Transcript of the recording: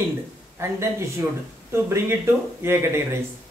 And then issued to bring it to A category rice.